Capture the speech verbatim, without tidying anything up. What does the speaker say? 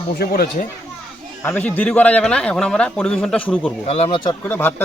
বসে পড়েছে, আর বেশি দেরি করা যাবে না, এখন আমরা পরিবেশনটা শুরু করব। তাহলে আমরা চট করে ভাতটা।